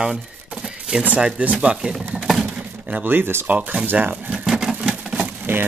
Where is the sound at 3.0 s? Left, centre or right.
Right.